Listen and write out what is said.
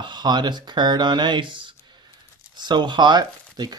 Hottest card on ice. So hot, they